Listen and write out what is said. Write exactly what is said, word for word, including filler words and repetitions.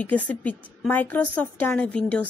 വികസിപ്പിച്ച മൈക്രോസോഫ്റ്റാണ് വിൻഡോസ്.